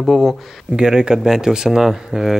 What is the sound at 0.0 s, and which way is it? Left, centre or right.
Speech, centre.